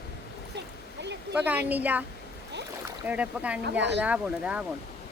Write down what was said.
ഇപ്പൊ കാണില്ല. എവിടെ ഇപ്പൊ കാണില്ല? അതാ പോണു, അതാ പോണു.